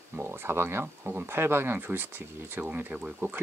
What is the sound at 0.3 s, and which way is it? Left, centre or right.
Speech, right.